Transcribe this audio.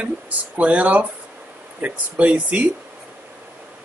Square of x by c.